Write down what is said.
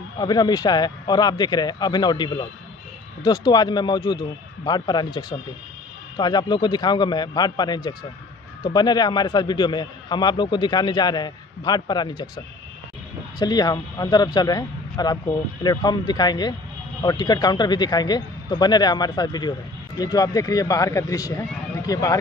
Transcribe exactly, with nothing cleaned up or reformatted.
अभिनव मिश्रा है और आप देख रहे हैं अभिनव डी ब्लॉग। दोस्तों आज मैं मौजूद हूँ भाटपाररानी जंक्शन पे। तो आज आप लोग को दिखाऊंगा मैं भाटपाररानी जंक्शन। तो बने रहे हमारे साथ वीडियो में, हम आप लोग को दिखाने जा रहे हैं भाटपाररानी जंक्शन। चलिए हम अंदर अब चल रहे हैं और आपको प्लेटफॉर्म दिखाएंगे और टिकट काउंटर भी दिखाएंगे। तो बने रहे हमारे साथ वीडियो में। ये जो आप देख रही है बाहर का दृश्य है, देखिए बाहर।